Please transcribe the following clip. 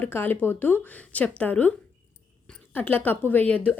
కాలిపోతూ చెప్తారు. అట్లా కప్పు వేయొద్దు.